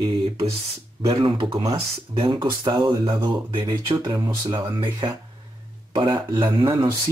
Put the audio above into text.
pues verlo un poco más. De un costado, del lado derecho, traemos la bandeja para la nano.